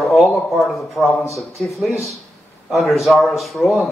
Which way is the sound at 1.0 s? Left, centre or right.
Left.